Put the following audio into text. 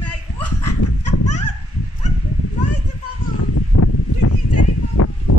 Mate. Loads of bubbles. Did you take bubbles?